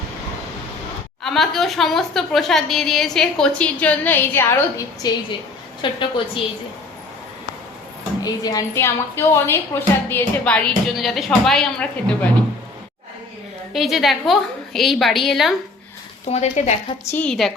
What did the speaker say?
আমাকেও সমস্ত প্রসাদ দিয়ে দিয়েছে কচির জন্য। এই যে আরো দিচ্ছে, এই যে ছোট্ট কচি, এই যে আন্টি আমাকেও অনেক প্রসাদ দিয়েছে বাড়ির জন্য, যাতে সবাই আমরা খেতে পারি। এই যে দেখো, এই বাড়ি এলাম, তোমাদেরকে দেখাচ্ছি। এই দেখো।